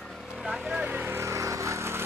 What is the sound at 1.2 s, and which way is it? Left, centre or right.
Vehicle, right.